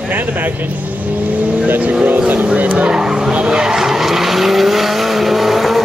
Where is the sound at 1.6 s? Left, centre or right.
Right.